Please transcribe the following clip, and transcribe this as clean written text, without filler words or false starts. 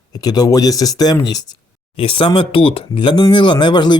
які доводять системність. І саме тут для Данила найважливіше.